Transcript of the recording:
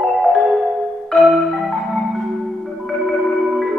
(no speech)